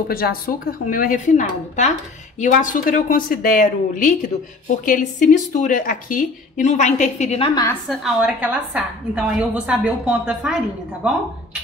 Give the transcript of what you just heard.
De açúcar, o meu é refinado, tá? E o açúcar eu considero líquido porque ele se mistura aqui e não vai interferir na massa a hora que ela assar. Então aí eu vou saber o ponto da farinha, tá bom?